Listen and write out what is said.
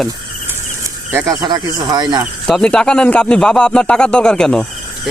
টাকা ছাড়া কিছু হয় না। তো আপনি টাকা নেন, আপনি বাবা, আপনার টাকার দরকার কেন?